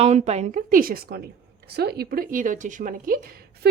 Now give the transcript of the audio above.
Down పైన తీసేసుకోండి. So ఇప్పుడు ఇది వచ్చేసి మనకి.